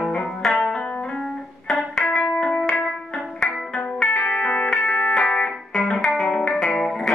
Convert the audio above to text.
(no speech)